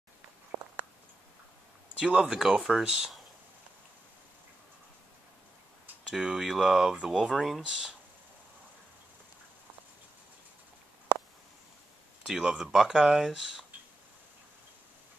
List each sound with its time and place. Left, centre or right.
0.5 s a sound: right
2.0 s speech: centre
6.0 s speech: centre
12.3 s speech: centre